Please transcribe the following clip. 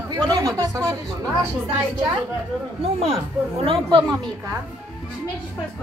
O luăm pe scoară și stai aici? Nu, mă, o luăm pe mămica și mergi și pe.